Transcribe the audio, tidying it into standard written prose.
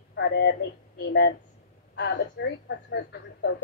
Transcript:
Credit, making payments. It's very customer service focused.